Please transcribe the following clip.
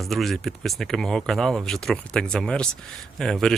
Друзі, підписники мого каналу, вже трохи так замерз. Вирішив.